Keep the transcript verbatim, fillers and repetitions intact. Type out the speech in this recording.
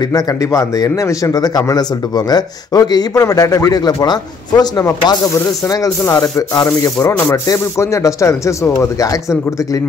அப்படின்னா கண்டிப்பாக அந்த என்ன விஷயன்றதை கமெண்ட்ல சொல்லிட்டு போங்க. ஓகே, இப்போ நம்ம டேட்டா வீடியோக்குள்ள போகலாம். ஃபர்ஸ்ட் நம்ம பார்க்க போகிறது சினங்கல்ஸ்னு ஆரம்பி ஆரம்பிக்க போகிறோம். நம்ம டேபிள் கொஞ்சம் டஸ்ட்டாக இருந்துச்சு, ஸோ அதுக்கு ஆக்சன் கொடுத்து க்ளீன்.